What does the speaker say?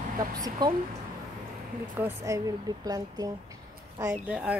Capsicum, because I will be planting. There are